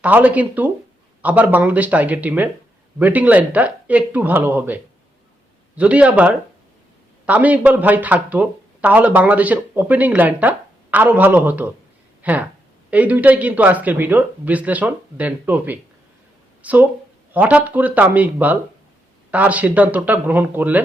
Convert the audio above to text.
তাহলে কিন্তু আবার বাংলাদেশ টাইগার টিমের ব্যাটিং লাইনটা একটু ভালো হবে। যদি আবার তামিম ইকবাল ভাই থাকতো, তাহলে বাংলাদেশের ওপেনিং লাইনটা আরও ভালো হতো। হ্যাঁ, এই দুইটাই কিন্তু আজকের ভিডিওর বিশ্লেষণ দেন টপিক। সো হঠাৎ করে তামিম ইকবাল তার সিদ্ধান্তটা গ্রহণ করলেন।